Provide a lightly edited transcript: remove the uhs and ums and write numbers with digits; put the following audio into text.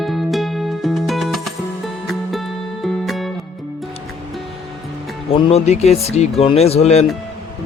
অন্যদিকে শ্রী গণেশ হলেন।